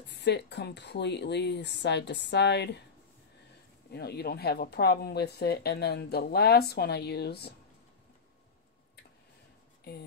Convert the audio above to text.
Fit completely side to side. You know, you don't have a problem with it. And then the last one I use